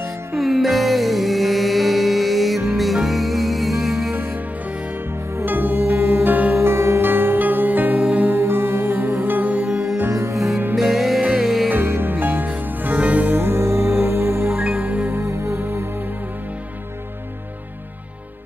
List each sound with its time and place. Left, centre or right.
0.4 s music: centre
5.4 s music: right
6.5 s music: right
7.1 s music: right
8.3 s music: right
9.7 s music: centre
10.1 s music: right
10.8 s music: centre
11.8 s music: right
12.1 s music: right
13.4 s music: right
14.5 s music: right
15.2 s music: right